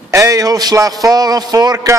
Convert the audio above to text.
E-hoefslag volgen voor K.